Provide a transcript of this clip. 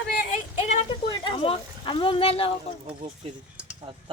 এগুলাকে 20 টাকা। আমার মেলা। ভোগ করে। আর।